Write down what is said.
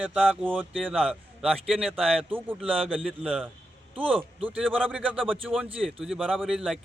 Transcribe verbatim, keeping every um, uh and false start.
नेता कोण ते रा- राष्ट्रीय नेता आहे. तू कुठलं गल्लीतलं? तू तू तुझी बराबरी करता बच्चू भाऊंची, तुझी बराबरी लायकी.